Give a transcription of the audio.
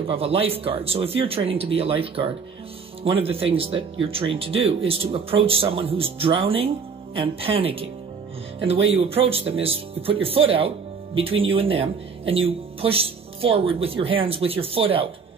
Of a lifeguard. So if you're training to be a lifeguard, one of the things that you're trained to do is to approach someone who's drowning and panicking. And the way you approach them is you put your foot out between you and them, and you push forward with your hands with your foot out.